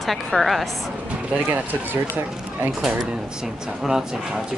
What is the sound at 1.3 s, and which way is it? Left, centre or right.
Speech, right.